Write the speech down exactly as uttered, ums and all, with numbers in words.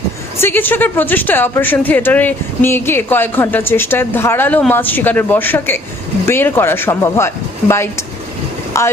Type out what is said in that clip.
চিকিৎসকের প্রচেষ্টায় অপারেশন থিয়েটারে নিয়ে গিয়ে কয়েক ঘন্টার চেষ্টায় ধারালো মাছ শিকারের বর্ষাকে বের করা সম্ভব হয়। বাইট।